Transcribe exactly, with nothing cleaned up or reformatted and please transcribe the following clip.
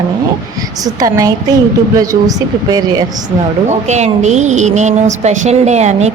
అని. సో తనైతే యూట్యూబ్లో చూసి ప్రిపేర్ చేస్తున్నాడు. ఓకే అండి, నేను స్పెషల్ డే అని.